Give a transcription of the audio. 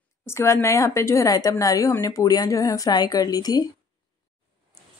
उसके बाद मैं यहाँ पे जो है रायता बना रही हूँ। हमने पूड़ियाँ जो है फ्राई कर ली थी।